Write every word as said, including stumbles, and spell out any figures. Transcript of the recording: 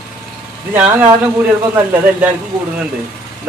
ഇത് ഞാൻ കാരണം കൂടിയവർക്കൊന്നല്ല, ഇത് എല്ലാവർക്കും കൂടുന്നുണ്ട്.